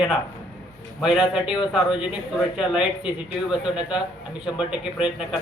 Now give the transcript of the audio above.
घेणार. महिलांसाठी व सार्वजनिक सुरक्षा लाईट, CCTV बसवण्याचा आम्ही 100% प्रयत्न करणार.